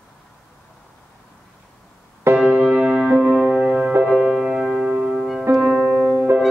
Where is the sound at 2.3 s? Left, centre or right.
Right.